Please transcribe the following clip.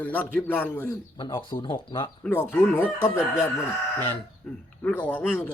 หลัก10ล่างไว้ มันออก06เนาะ มันออก06กับ88มัน แมน มันก็ออกมา